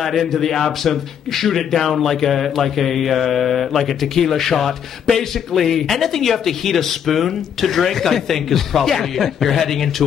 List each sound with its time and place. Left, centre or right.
0.0 s a man's voice: centre